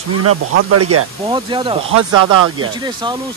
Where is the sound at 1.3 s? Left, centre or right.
Centre.